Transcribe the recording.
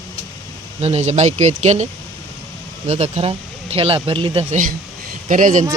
ના ના, જે બાઈક કે ને તો ખરા ઠેલા ભરી લીધા છે ઘરે જઈને.